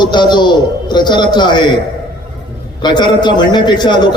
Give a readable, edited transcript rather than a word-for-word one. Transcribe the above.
मुद्दा जो प्रचारातला आहे, प्रचारातला म्हणण्यापेक्षा लोक.